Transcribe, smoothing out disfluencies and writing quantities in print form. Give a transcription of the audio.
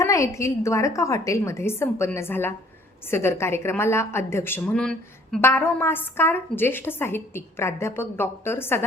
येथील द्वारका हॉटेलमध्ये संपन्न झाला. सदर कार्यक्रमाला अध्यक्ष म्हणून बारोमासकार ज्येष्ठ साहित्यिक प्राध्यापक डॉक्टर सदा.